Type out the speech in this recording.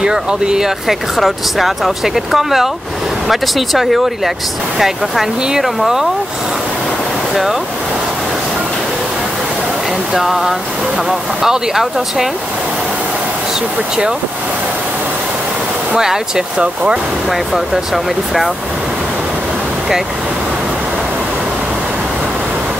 Hier al die gekke grote straten oversteken. Het kan wel, maar het is niet zo heel relaxed. Kijk, we gaan hier omhoog. Zo. En dan gaan we over al die auto's heen. Super chill. Mooi uitzicht ook hoor. Mooie foto's zo met die vrouw. Kijk.